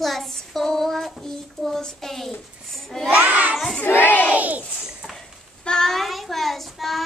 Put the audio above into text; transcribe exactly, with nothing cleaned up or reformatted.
Plus four equals eight. That's great! Five plus five.